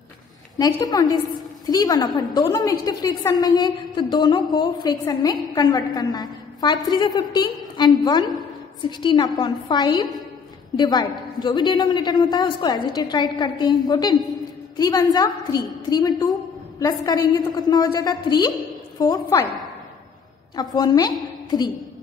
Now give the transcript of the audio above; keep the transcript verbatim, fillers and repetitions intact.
Next point is three one upon, दोनों mixed fraction में है तो दोनों को फ्रैक्शन में कन्वर्ट करना है। फाइव थ्री से fifteen and one sixteen upon five divide, जो भी डिनोमिनेटर में होता है उसको as it is right करते हैं। Got it? Three one जा थ्री, थ्री में टू प्लस करेंगे तो कितना हो जाएगा three four five upon में थ्री।